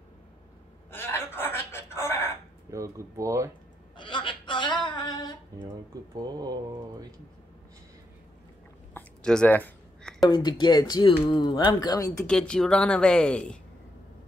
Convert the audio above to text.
You're a good boy. You're a good boy. Joseph. I'm coming to get you. I'm coming to get you. Run away.